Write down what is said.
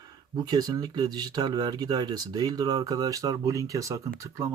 Bu kesinlikle dijital vergi dairesi değildir arkadaşlar. Bu linke sakın tıklamayın.